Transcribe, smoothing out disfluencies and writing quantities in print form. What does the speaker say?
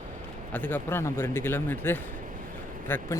அதுக்கப்புறம் நம்ம 2 kilometre trek பண்ணி.